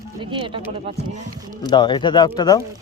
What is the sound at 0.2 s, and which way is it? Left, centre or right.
Speech, centre.